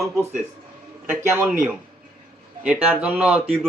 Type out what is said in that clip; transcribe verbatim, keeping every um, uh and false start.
Process, এটা কেমন নিয়ম? এটার জন্য তীব্র।